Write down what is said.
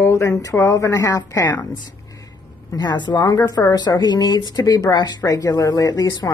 Old and 12.5 pounds and has longer fur, so he needs to be brushed regularly, at least